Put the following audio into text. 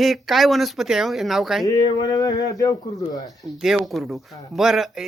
हे काय वनस्पती आहे हो? हे नाव काय? हे वनस्पती देवकुरडू आहे. देवकुरडू. बरं.